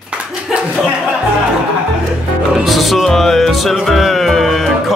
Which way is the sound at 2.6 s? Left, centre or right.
Centre.